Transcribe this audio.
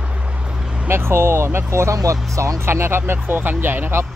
แมคโครทั้งหมด 2 คันนะครับแมคโครคันใหญ่นะครับ